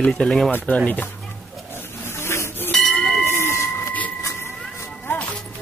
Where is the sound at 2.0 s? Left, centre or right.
Left.